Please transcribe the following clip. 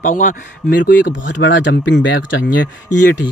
पाऊंगा। मेरे को एक बहुत बड़ा जंपिंग बैग चाहिए, ये ठीक।